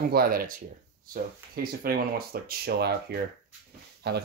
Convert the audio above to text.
I'm glad that it's here. So in case if anyone wants to like chill out here, have like